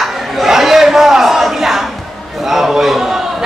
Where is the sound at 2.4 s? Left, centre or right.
Centre.